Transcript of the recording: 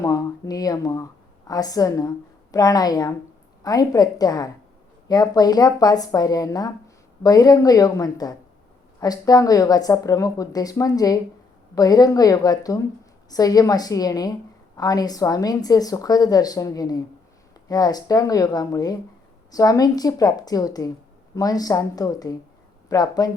नियम, आसन, प्राणायाम आणि प्रत्याहार या पहिल्या पाच पायऱ्यांना बहिरंग योग म्हणतात. अष्टांग योगाचा प्रमुख उद्देश म्हणजे बहिरंग योगातून संयमाशी येणे आणि स्वामींचे सुखद दर्शन घेणे. ह्या अष्टांग योगामुळे स्वामींची प्राप्ती होते, मन शांत होते. प्रापंचिक.